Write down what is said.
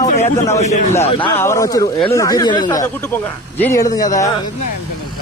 ஏத்தணும் அவசியம் இல்ல. நான் அவரை வச்சு எழுதுங்க, ஜிடி எழுதுங்க. கூட்டு போங்க. ஜிடி எழுதுங்க அதை.